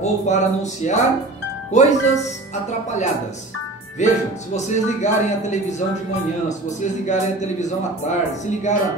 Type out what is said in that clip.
Ou para anunciar coisas atrapalhadas. Vejam, se vocês ligarem a televisão de manhã, se vocês ligarem a televisão à tarde, se ligar à